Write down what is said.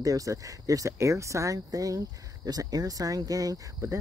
There's an air sign thing. There's an air sign gang, but that